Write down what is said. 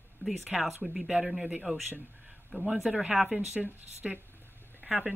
These casts would be better near the ocean. The ones that are half inch